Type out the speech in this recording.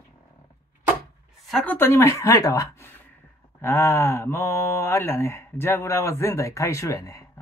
サクッと2枚入ったわ。ああ、もう、あれだね。ジャグラーは全台回収やね。